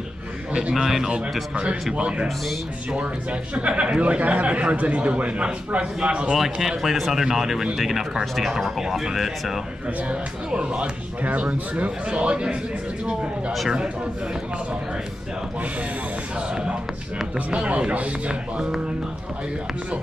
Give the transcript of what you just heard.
At 9, I'll discard 2 Ponders. You're like, I have the cards I need to win. Well, I can't play this other Nadu and dig enough cards to get Thoracle off of it, so. Cavern Snoop? Sure. Doesn't haste.